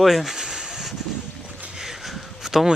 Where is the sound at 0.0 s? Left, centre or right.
Centre.